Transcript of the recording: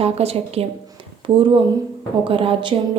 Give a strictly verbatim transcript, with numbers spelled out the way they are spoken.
చాకచక్యం. పూర్వం ఒక రాజ్యంలో.